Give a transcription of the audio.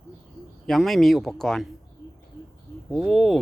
ยังไม่มีอุปกรณ์ โอ้